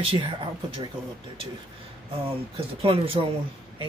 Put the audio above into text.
Actually, I'll put Draco up there too, because the Plundertron one ain't.